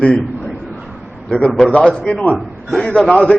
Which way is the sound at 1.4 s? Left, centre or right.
Left.